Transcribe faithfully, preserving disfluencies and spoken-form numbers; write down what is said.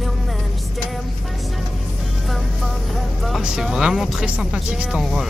Ah, c'est vraiment très sympathique cet endroit là.